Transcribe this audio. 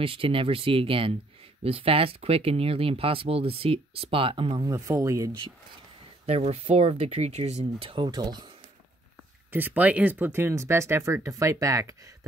Wished to never see again. It was fast, quick, and nearly impossible to spot among the foliage. There were four of the creatures in total. Despite his platoon's best effort to fight back, the